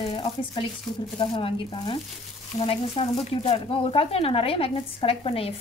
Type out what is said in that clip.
Office colleagues கொடுக்குறதுக்காக வாங்கியிருக்காங்க. இந்த மேக்னெட்ஸ்லாம் ரொம்ப க்யூட்டாக இருக்கும். ஒரு காலத்தில் நான் நிறைய மேக்னெட்ஸ் கலெக்ட் பண்ணேன். என்.